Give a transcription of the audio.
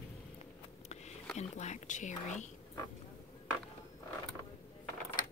And black cherry.